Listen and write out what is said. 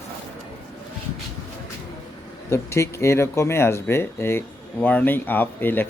তো ঠিক এরকমই আসবে এই ওয়ার্নিং আপ এই লেখা।